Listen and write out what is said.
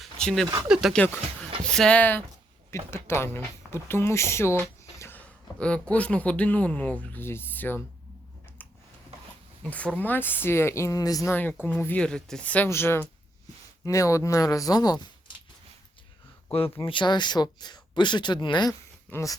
Чи не буде, так як це під питанням. Бо тому що кожну годину оновлюється інформація, і не знаю, кому вірити. Це вже неодноразово, коли помічаю, що пишуть одне, а.